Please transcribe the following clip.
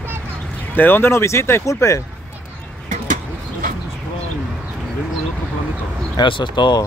¿De dónde nos visita? Disculpe. Optimus Prime, y vengo de otro planeta. Eso es todo.